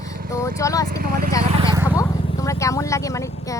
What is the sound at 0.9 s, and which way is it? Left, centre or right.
Speech, right.